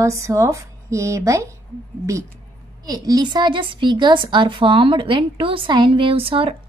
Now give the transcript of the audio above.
Of A by B. Lissajous figures are formed when two sine waves are